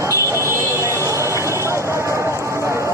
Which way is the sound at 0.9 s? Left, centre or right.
Left.